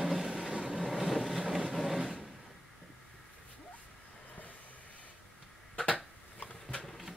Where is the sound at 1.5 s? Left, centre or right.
Centre.